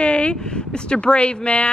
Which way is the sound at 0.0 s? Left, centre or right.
Left.